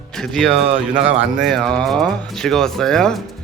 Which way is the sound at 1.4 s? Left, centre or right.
Centre.